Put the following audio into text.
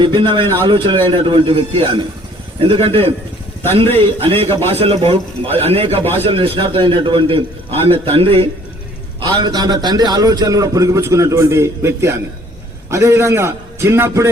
విభిన్నమైన ఆలోచనలు అయినటువంటి వ్యక్తి ఆమె. ఎందుకంటే తండ్రి అనేక భాషలు నిష్ణాతులైనటువంటి ఆమె తండ్రి, ఆమె తండ్రి ఆలోచనలు కూడా పురిగిపుచ్చుకున్నటువంటి వ్యక్తి ఆమె. అదేవిధంగా చిన్నప్పుడే.